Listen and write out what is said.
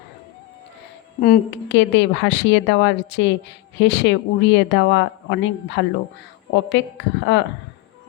কেঁদে ভাসিয়ে দেওয়ার চেয়ে হেসে উড়িয়ে দেওয়া অনেক ভালো। অপেক্ষা।